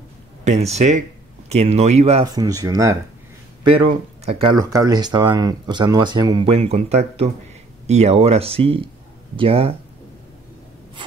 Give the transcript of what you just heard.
Pensé que no iba a funcionar, pero acá los cables estaban, o sea, no hacían un buen contacto y ahora sí ya.